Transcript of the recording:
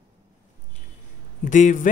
They